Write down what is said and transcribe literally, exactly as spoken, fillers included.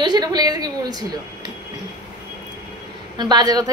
সেটা ভুলে গেছে কি বলছিল, মানে বাজে কথা।